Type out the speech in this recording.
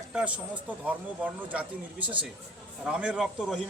একটা সমস্ত ধর্ম বর্ণ জাতি নির্বিশেষে রামের রক্ত রহিম।